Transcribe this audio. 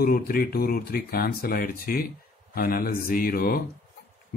Root 3 2 root 3 cancel ஆயிடுச்சு, அதனால 0.